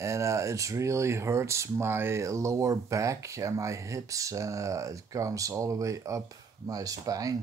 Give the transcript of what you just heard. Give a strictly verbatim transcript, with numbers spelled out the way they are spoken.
And uh, it really hurts my lower back and my hips, and uh, it comes all the way up my spine.